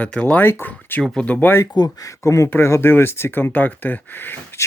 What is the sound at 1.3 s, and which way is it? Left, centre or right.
Speech, left.